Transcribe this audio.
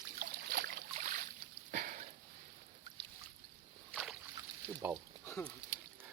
คือเบา